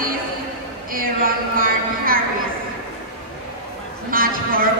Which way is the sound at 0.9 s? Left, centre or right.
Right.